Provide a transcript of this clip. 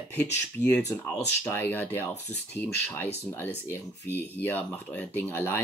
Pitt spielt, so ein Aussteiger, der auf System scheißt und alles irgendwie hier, macht euer Ding allein.